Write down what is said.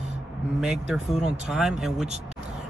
Make their food on time and which.